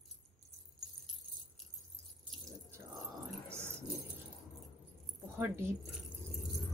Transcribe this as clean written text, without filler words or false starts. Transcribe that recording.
बहुत डीप।